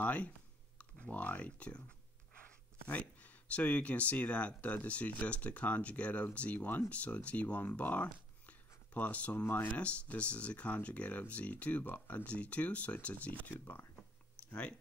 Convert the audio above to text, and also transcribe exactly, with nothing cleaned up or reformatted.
Y two, right? So you can see that uh, this is just the conjugate of Z one, so Z one bar plus or minus, this is a conjugate of Z two bar, uh, Z two, so it's a Z two bar, right?